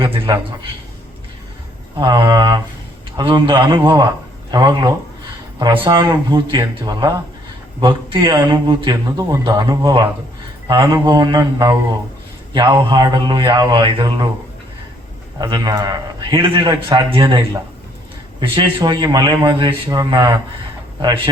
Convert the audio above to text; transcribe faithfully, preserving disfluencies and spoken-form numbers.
ಆಗೋದಿಲ್ಲ ಅದು. ಆ, ಅದೊಂದು ಅನುಭವ. ಯಾವಾಗಲೂ ರಸಾನುಭೂತಿ ಅಂತೀವಲ್ಲ, ಭಕ್ತಿಯ ಅನುಭೂತಿ ಅನ್ನೋದು ಒಂದು ಅನುಭವ ಅದು. ಆ ಅನುಭವನ ನಾವು ಯಾವ ಹಾಡಲ್ಲೂ ಯಾವ ಇದರಲ್ಲೂ ಅದನ್ನ ಹಿಡಿದಿಡಕ್ಕೆ ಸಾಧ್ಯನೇ ಇಲ್ಲ. ವಿಶೇಷವಾಗಿ ಮಲೆ ಮಹದೇಶ್ವರನ. ಆ,.